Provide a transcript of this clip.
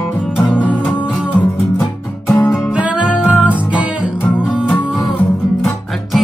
Ooh, then I lost it. Ooh, I